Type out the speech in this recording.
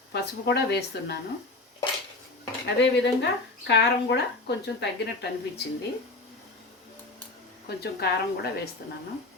పసుపు కూడా వేస్తున్నాను. అదేవిధంగా కారం కూడా కొంచెం తగ్గినట్టు అనిపించింది, కొంచెం కారం కూడా వేస్తున్నాను.